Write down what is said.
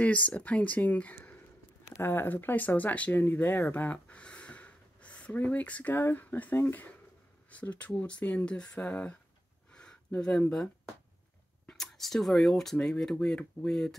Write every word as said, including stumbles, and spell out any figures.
Is a painting uh, of a place I was actually only there about three weeks ago, I think, sort of towards the end of uh, November. Still very autumny. We had a weird, weird